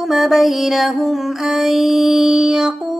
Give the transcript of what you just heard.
بينهم أن يقولوا.